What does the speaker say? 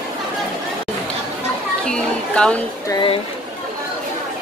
Queue counter.